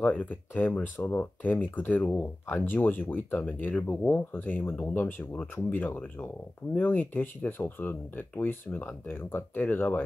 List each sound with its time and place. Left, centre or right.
0.0 s speech: centre